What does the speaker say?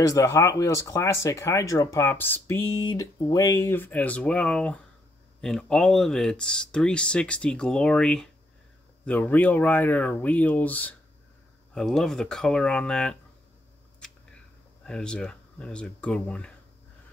Here's the Hot Wheels Classic Hydropop Speed Wave as well, in all of its 360 glory. The Real Rider wheels. I love the color on that. That is a good one.